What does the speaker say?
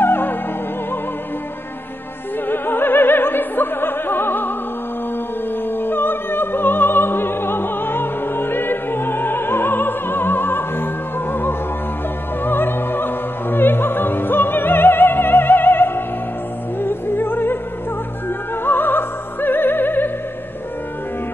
Se mi parea di soffocar la mia povera mamma riposa. Oh, l'aria mi fa tanto bene, se Violetta chiamasse.